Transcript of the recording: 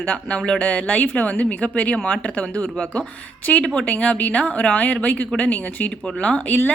தான் நம்மளோட லைஃப்பில் வந்து மிகப்பெரிய மாற்றத்தை வந்து உருவாக்கும். சீட்டு போட்டீங்க அப்படின்னா ஒரு 1000 ரூபாய்க்கு கூட நீங்கள் சீட்டு போடலாம். இல்லை.